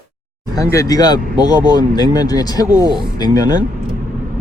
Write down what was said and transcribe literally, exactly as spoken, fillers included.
한게 네가 먹어본 냉면 중에 최고 냉면은?